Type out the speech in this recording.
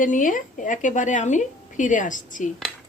নিয়ে একেবারে আমি ফিরে আসছি।